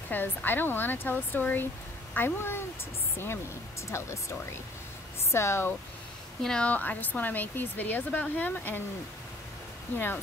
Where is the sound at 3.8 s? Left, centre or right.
Left.